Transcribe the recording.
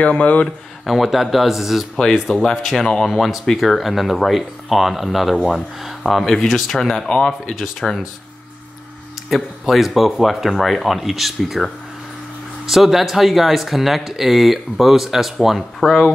Mode, and what that does is this plays the left channel on one speaker and then the right on another one. If you just turn that off, it plays both left and right on each speaker. So that's how you guys connect a Bose S1 Pro.